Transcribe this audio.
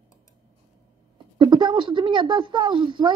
Да потому что ты меня достал уже.